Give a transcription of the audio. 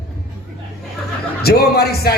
જુઓ મારી સાઈઝ.